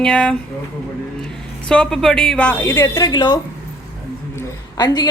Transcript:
Soap பொடி வா. இது எத்தனை கிலோ? 5 கிலோ. 5.